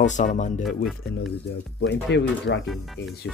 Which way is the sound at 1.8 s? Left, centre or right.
Left.